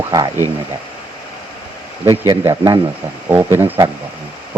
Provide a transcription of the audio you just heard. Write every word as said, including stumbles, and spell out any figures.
ข้าเองนี่แหละ เลยเขียนแบบนั้นว่าซั่นโอ้เป็นจั่งซั้นบ่